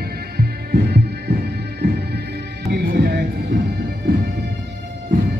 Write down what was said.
हो जाए।